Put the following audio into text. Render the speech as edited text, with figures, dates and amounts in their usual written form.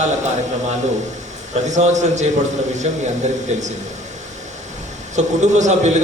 కార్యక్రమాలు ప్రతి సంవత్సరం చేపడుతున్న విషయం మీ అందరికీ తెలిసిందే. సో కుటుంబ సభ్యులుగా.